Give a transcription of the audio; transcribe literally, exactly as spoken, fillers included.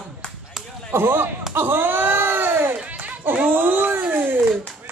โอ้โหโอ้โห โอ้โห。